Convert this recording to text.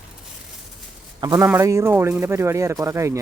അപ്പോൾ നമ്മുടെ ഈ റോളിങ്ങിന്റെ പരിപാടി ഏറെക്കുറെ കഴിഞ്ഞു.